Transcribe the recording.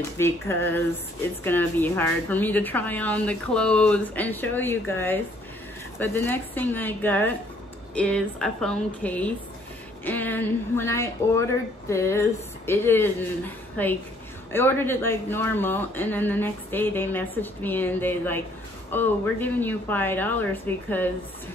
Because it's gonna be hard for me to try on the clothes and show you guys. But the next thing I got is a phone case. And when I ordered this, it didn't, like, I ordered it like normal, and then the next day they messaged me and they like, oh, we're giving you $5 because